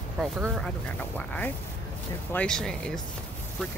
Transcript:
Kroger. I do not know why. Inflation is freaking